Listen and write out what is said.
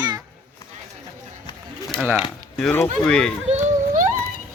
आला रोपवे.